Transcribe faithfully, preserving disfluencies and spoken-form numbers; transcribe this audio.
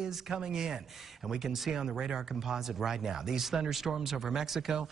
Is coming in, and we can see on the radar composite right now these thunderstorms over Mexico.